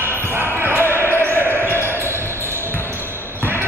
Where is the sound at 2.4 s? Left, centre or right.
Left.